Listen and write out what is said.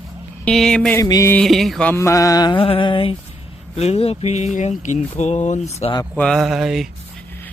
นี่ไม่มีความหมาย เหลือเพียงกลิ่นโคลนสาบควาย